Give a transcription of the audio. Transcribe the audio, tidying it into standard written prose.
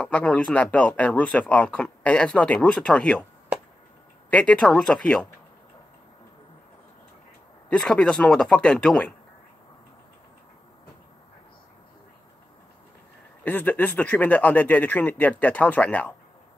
Nakamura losing that belt and Rusev and it's nothing. Rusev turned heel. They turned Rusev heel. This company doesn't know what the fuck they're doing. This is the treatment that they're treating their talents right now.